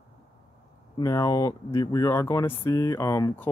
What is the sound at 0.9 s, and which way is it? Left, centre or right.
Speech, centre.